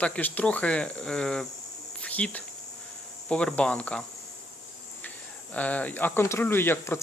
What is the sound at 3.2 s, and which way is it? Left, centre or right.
Speech, centre.